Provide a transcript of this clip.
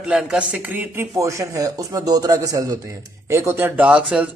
Gland का secretory portion है उसमें दो तरह के सेल्स होते हैं, एक होते हैं डार्क सेल्स।